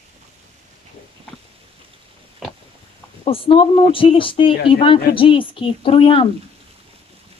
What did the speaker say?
Основно училище Иван Хаджийски, Троян.